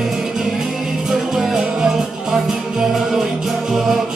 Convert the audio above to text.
Beneath the willow, under the weeping willow.